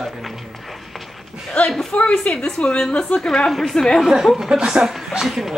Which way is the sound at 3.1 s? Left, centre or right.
Centre.